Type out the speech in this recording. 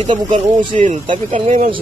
Kita bukan usil, tapi kan memang.